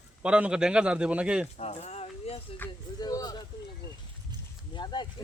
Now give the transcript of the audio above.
পরে অন্য ডেঙ্গা ঝাড় দেবো নাকি? হ্যাঁ।